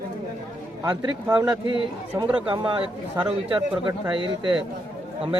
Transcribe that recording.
આંતરિક ભાવનાથી સમગ્ર ગામમાં એક સારો વિચાર પ્રગટ થાય એ રીતે અમે.